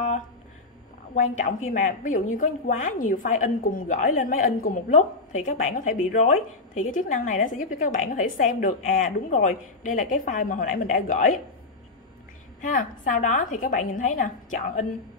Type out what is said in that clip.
Quan trọng khi mà ví dụ như có quá nhiều file in cùng gửi lên máy in cùng một lúc thì các bạn có thể bị rối, thì cái chức năng này nó sẽ giúp cho các bạn có thể xem được, à đúng rồi, đây là cái file mà hồi nãy mình đã gửi ha. Sau đó thì các bạn nhìn thấy nè, chọn in.